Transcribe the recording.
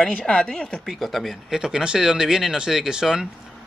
Ah, tenía estos picos también. Estos que no sé de dónde vienen, no sé de qué son.